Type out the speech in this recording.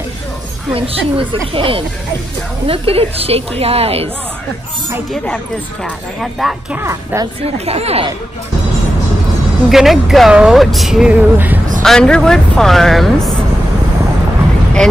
When she was a kid. Look at its shaky eyes. I did have this cat. I had that cat. That's her cat. I'm gonna go to Underwood Farms and